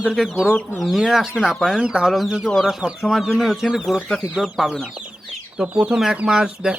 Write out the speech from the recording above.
Growth নিয়ে আসতে না পারেন, তাহলে কিন্তু ওরা সবসময়ের জন্য হচ্ছে কিন্তু গ্রোথটা ঠিকভাবে পাবে না। তো প্রথম এক মাস দেখা।